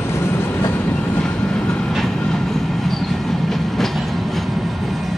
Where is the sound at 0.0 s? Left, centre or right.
Left.